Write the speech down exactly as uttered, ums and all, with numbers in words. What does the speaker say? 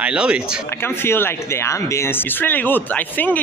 I love it. I can feel like the ambience is really good. I think.